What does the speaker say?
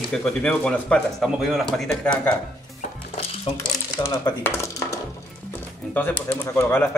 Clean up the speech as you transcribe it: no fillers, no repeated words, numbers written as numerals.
Y que continuemos con las patas. Estamos poniendo las patitas que están acá. Estas son las patitas. Entonces procedemos a colocar las